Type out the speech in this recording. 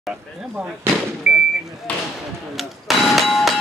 Stand by.